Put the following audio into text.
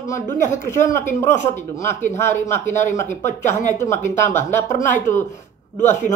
Dunia kekristenan makin merosot itu, makin hari, makin hari, makin pecahnya itu makin tambah. Tidak pernah itu dua.